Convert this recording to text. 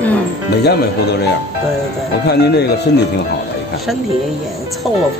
每家每户都这样。对对对。我看您这个身体挺好的，一看。身体也凑合。